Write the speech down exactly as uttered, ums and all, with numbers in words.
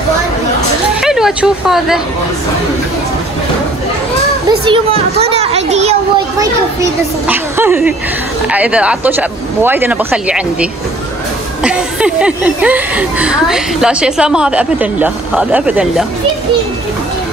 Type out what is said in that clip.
حلو أشوف هذا. بس يوم أعطونا عيدية وايد ما يكفينا صغير. إذا اعطوش وايد أنا بخلي عندي. لا شيء سلامة، هذا ابدا لا، هذا ابدا لا.